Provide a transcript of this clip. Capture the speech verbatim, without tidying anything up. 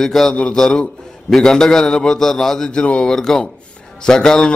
శ్రీకారం చుడతారు. మీకు అండగా నిలబడతారని ఆశించిన ఓ వర్గం సకాలంలో.